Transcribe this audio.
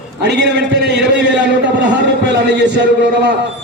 అడిగిన వెంటనే 20,116 రూపాయలు అందజేశారు గౌరవ.